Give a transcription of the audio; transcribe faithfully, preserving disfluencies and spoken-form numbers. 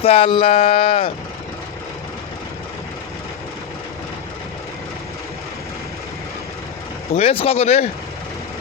আল্লাহ হয়েছে কখন?